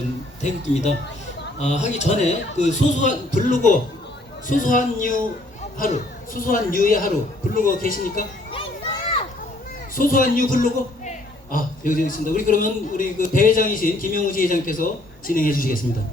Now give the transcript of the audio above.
태극기입니다. 하기 전에 그 소소한 블로거 소소한 뉴 하루, 소소한 뉴의 하루 블로거 계십니까? 소소한 뉴 블로거? 아, 여기 있습니다. 우리 그러면 우리 그 대회장이신 김영우 지회장께서 진행해 주시겠습니다.